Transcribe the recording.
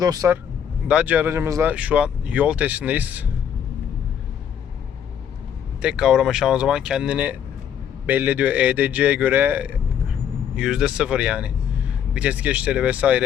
Dostlar, Dacia aracımızla şu an yol testindeyiz. Tek kavrama şanzıman kendini belli ediyor. EDC'ye göre %0 yani. Vites geçişleri vesaire.